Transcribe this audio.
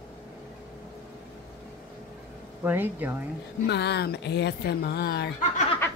What are you doing? Mom, ASMR.